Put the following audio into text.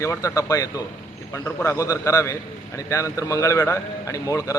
शेवटचा टप्पा येतो, ते पंढरपूर अगोदर करावे आणि त्यानंतर मंगळवेढा आणि मोहोळ करा.